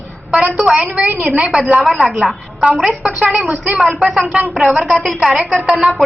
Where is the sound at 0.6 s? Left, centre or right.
Centre.